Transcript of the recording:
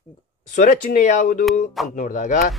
ಸ್ವರ ಚಿಹ್ನೆ ಯಾವುದು ಅಂತ ನೋಡಿದಾಗ.